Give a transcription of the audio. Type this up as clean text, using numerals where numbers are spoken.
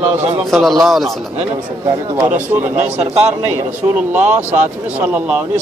सल्लल्लाहु अलैहि वसल्लम। है ना? तो रसूल नहीं, सरकार नहीं, रसूलुल्लाह साथ में सल्लल्लाहु अलैहि।